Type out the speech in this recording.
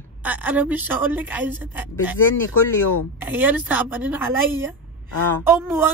أنا مش هقول لك عايزه بتزني كل يوم. عيالي صعبانين عليا. آه. ام.